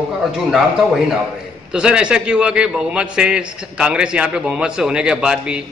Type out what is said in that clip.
और जो नाम था वही नाम रहे। तो सर ऐसा क्यों हुआ कि बहुमत से कांग्रेस यहाँ पे बहुमत से होने के बाद भी?